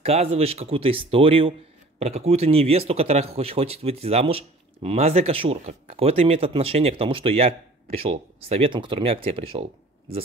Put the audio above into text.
Рассказываешь какую-то историю про какую-то невесту, которая хочет выйти замуж. מה זה קשור, какое это имеет отношение к тому, что я пришел, с советом, которым я к тебе пришел? За.